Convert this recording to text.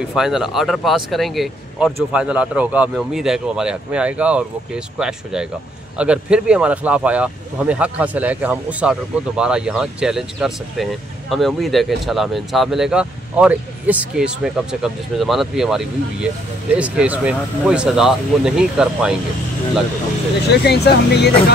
Final order pass करेंगे और जो फाइनल आर्डर होगा, हमें उम्मीद है कि वो हमारे हक़ में आएगा और वो केस क्वैश हो जाएगा। अगर फिर भी हमारे ख़िलाफ़ आया तो हमें हक़ हासिल है कि हम उस आर्डर को दोबारा यहाँ चैलेंज कर सकते हैं। हमें उम्मीद है कि इंशाअल्लाह हमें इंसाफ मिलेगा और इस केस में कम से कम, जिसमें ज़मानत भी हमारी हुई हुई है, तो इस केस में कोई सज़ा वो नहीं कर पाएंगे। शेख शाहीन साहब, हमने ये देखा।